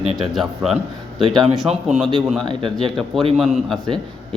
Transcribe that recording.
এটা জাফরান। তো এটা আমি সম্পূর্ণ দেব না, এটার যে একটা পরিমাণ আছে।